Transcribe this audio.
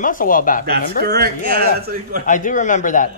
Us a while back, remember? That's correct. Yeah, that's what I do remember that.